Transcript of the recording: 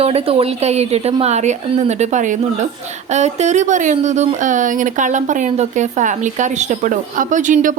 തോളിൽ കൈയിട്ടിട്ട് മാറി നിന്നിട്ട് പറയുന്നുണ്ട്, തെറി പറയുന്നതും ഇങ്ങനെ കള്ളം പറയുന്നതൊക്കെ ഫാമിലിക്കാർ ഇഷ്ടപ്പെടും. അപ്പോൾ ജിൻഡോ.